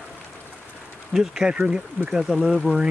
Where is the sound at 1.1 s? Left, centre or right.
Centre.